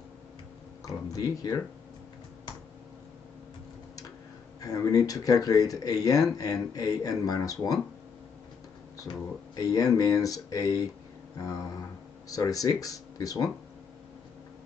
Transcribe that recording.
Column D here. And we need to calculate AN and AN minus 1. So AN means A36, this one.